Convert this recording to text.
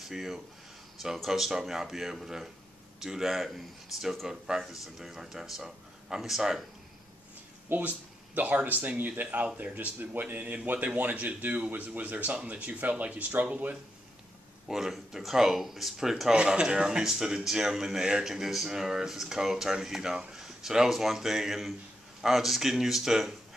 Field. So Coach told me I'll be able to do that and still go to practice and things like that. So I'm excited. What was the hardest thing you that out there? Just what they wanted you to do, was there something that you felt like you struggled with? Well, the cold. It's pretty cold out there. I'm used to the gym and the air conditioner, or if it's cold, turn the heat on. So that was one thing, and I was just getting used to.